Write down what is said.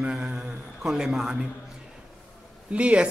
con le mani. Lì è